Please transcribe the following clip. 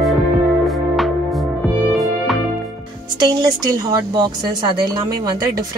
Stainless steel hot boxes அது எல்லாமே வந்து டிஃப்ரெண்ட்.